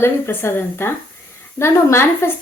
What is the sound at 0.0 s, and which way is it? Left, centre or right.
A woman's voice, left.